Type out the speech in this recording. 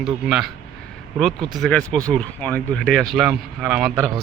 কিন্তু না, রোদ করতেছে গাইস প্রচুর, অনেক দূর হেঁটে আসলাম আর আমার দ্বারা।